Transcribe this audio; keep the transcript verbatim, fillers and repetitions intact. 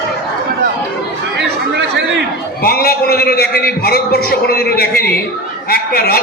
বাংলা কোনোদিনও দেখেনি, ভারতবর্ষ কোনোদিনও দেখেনি একটা।